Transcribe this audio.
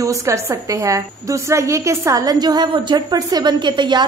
Use कर सकते हैं। दूसरा ये कि सालन जो है वो झटपट से बन के तैयार।